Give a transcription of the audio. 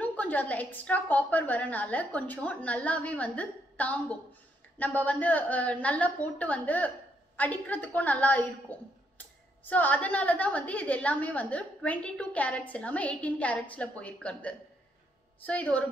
இன்னும் கொஞ்சம் அதில் எக்ஸ்ட்ரா காப்பர் வரனால கொஞ்சம் நல்லாவே வந்து தாங்கும். நம்ம வந்து நல்லா போட்டு வந்து அடிக்கிறதுக்கும் நல்லா இருக்கும். ஸோ அதனால தான் வந்து இது எல்லாமே வந்து 22 கேரட்ஸ் இல்லாமல் 18 கேரட்ஸில் போயிருக்கிறது. ஸோ இது ஒரு